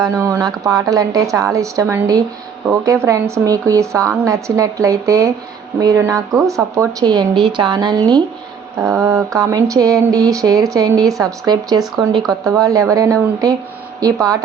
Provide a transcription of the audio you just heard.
నాకు పాటలంటే చాలా ఇష్టమండి. ఓకే ఫ్రెండ్స్, మీకు ఈ సాంగ్ నచ్చినట్లయితే మీరు నాకు సపోర్ట్ చేయండి, ఛానల్ని కామెంట్ చేయండి, షేర్ చేయండి, సబ్స్క్రైబ్ చేసుకోండి. కొత్త వాళ్ళు ఎవరైనా ఉంటే ఈ పాట.